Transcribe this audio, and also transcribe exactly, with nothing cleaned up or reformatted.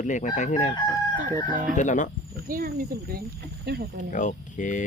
เลขไปไปขึ้นแน่ จดแล้ว จดแล้วเนาะ นี่ค่ะมีสมุดเองนี่ค่ะตัวนี้ โอเค